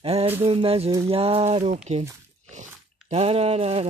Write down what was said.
Erdő mezőn járok én. Tararara.